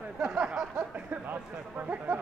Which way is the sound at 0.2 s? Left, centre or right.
Centre.